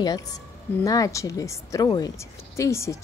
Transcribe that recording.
Дворец начали строить в